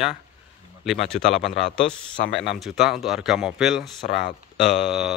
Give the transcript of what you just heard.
5.800.000 sampai 6 juta untuk harga mobil.